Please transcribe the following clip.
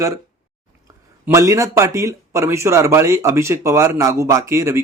मल्लीनाथ पाटील, परमेश्वर अरबाळे, अभिषेक पवार, नागू बाके, रवी.